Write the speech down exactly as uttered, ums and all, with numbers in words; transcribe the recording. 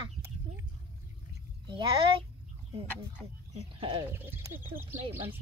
យ៉ាអើយ អឺធ្វើភ្នែកបាន។